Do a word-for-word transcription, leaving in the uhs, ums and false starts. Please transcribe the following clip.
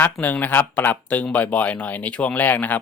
พักหนึ่งนะครับ ปรับตึงบ่อยๆ หน่อยในช่วงแรกนะครับ